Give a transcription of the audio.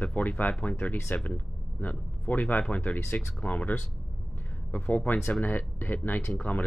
At 45.37, no, 45.36 kilometers, or 4.7 hit 19 kilometers.